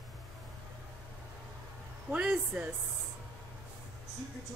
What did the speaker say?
What is this?